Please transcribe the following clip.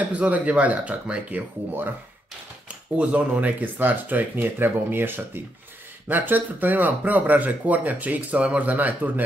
Epizoda gdje valja čak Majkijev humor. Uz onu neke stvari čovjek nije trebao miješati. Na četvrtom imam Preobražaj Kornjače X, ovo je možda najtužnija.